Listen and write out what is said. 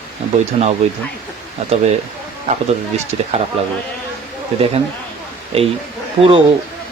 বৈধ না অবৈধ, তবে আপাতত দৃষ্টিতে খারাপ লাগলো। তো দেখেন এই পুরো